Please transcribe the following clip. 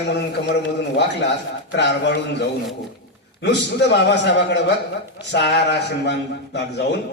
म्हणून कमरमधून वाकलास तर आरबाळून जाऊ नको. नुसतं बाबासाहेबाकडे बघ, सारा सिंबान बाग जाऊन.